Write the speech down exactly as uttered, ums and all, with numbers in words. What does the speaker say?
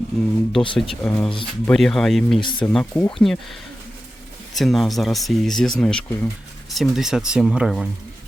Досить зберігає місце на кухні. Ціна зараз її зі знижкою сімдесят сім гривень.